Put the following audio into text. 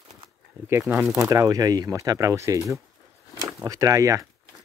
O que é que nós vamos encontrar hoje aí? Mostrar pra vocês, viu? Mostrar aí a.